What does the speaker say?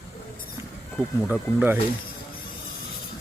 खूप मोठा कुंड आहे.